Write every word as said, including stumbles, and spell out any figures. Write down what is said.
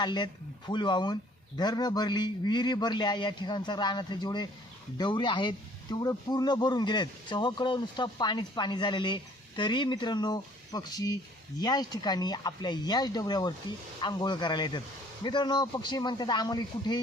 आलेत फुल वाहून, धरणं भरली, विहिरी भरल्या. या ठिकाणचं रानातले जेवढे डवरे आहेत तेवढे पूर्ण भरून गेलेत. चौकडं नुसतं पाणीच पाणी झालेले. तरी मित्रांनो, पक्षी याच ठिकाणी आपल्या याच डबऱ्यावरती आंघोळ करायला येतात. मित्रांनो, पक्षी म्हणतात आम्हाला कुठेही.